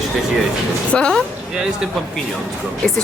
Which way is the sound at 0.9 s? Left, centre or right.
Centre.